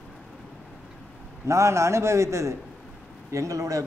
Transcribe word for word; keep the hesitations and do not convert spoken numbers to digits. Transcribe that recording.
நான் அனுபவித்தது எங்களுடைய.